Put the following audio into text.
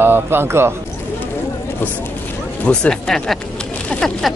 Pas encore. Você.